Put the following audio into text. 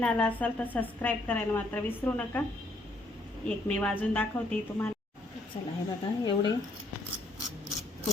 आला असाल तर सबस्क्राईब करायला मात्र विसरू नका. एक मी वाजून दाखवते तुम्हाला. चला, हे बघा एवढे.